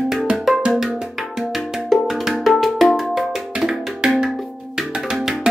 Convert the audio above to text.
(no speech)